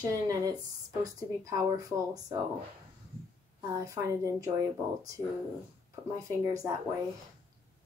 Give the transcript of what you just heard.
And it's supposed to be powerful, so I find it enjoyable to put my fingers that way.